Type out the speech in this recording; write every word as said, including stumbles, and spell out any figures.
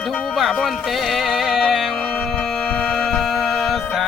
Duba bonte.